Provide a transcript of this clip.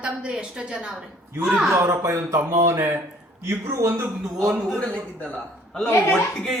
ತಮ್ಮದ್ರೆ ಎಷ್ಟೋ ಜನ ಅವ್ರೆ. ಇವರಿಬ್ರು ಅವರಪ್ಪ, ಇವನ್ ತಮ್ಮ ಅವನೇ, ಇಬ್ರು ಒಂದು ಒಂದು ಊರಲ್ಲಿ ಇದ್ದಿದ್ದಲ್ಲ. ಅಲ್ಲ, ಒಟ್ಟಿಗೆ.